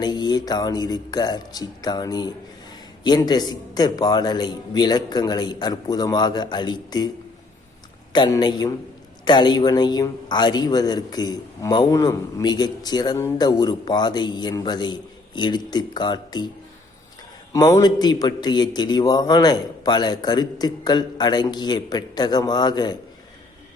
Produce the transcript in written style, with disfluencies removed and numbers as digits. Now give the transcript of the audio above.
தன்னையே தான் இருக்க அர்ச்சித்தானே என்ற சித்தர் பாடலை விளக்கங்களை அற்புதமாக அளித்து, தன்னையும் தலைவனையும் அறிவதற்கு மௌனம் மிகச் சிறந்த ஒரு பாதை என்பதை எடுத்து காட்டி, மௌனத்தை பற்றிய தெளிவான பல கருத்துக்கள் அடங்கிய பெட்டகமாக.